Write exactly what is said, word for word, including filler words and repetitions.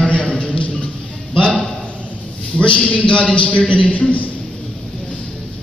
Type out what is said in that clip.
Or Jerusalem, but worshiping God in spirit and in truth.